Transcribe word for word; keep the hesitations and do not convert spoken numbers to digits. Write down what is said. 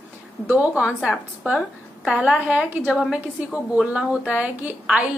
दो कॉन्सेप्ट्स पर। पहला है कि जब हमें किसी को बोलना होता है कि आई।